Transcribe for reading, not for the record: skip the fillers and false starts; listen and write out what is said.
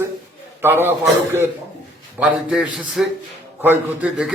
তারা ফারুকের বাড়িতে এসেছে, ক্ষয়ক্ষতি দেখে।